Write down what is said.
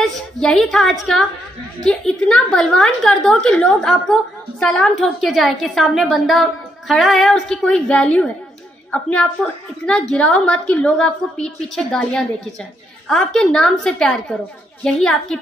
यही था आज का कि इतना बलवान कर दो कि लोग आपको सलाम ठोक के जाए कि सामने बंदा खड़ा है और उसकी कोई वैल्यू है। अपने आप को इतना गिराओ मत कि लोग आपको पीठ पीछे गालियां दे के जाए। आपके नाम से प्यार करो, यही आपकी।